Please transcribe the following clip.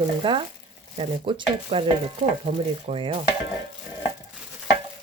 과 그다음에 고춧가루를 넣고 버무릴 거예요.